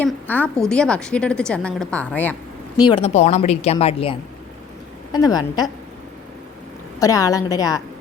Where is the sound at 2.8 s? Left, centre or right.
Left.